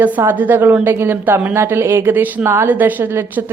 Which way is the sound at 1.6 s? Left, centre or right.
Right.